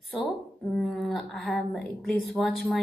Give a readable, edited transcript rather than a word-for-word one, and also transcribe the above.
So please watch my